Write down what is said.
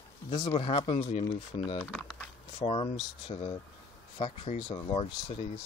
This is what happens when you move from the farms to the factories of the large cities.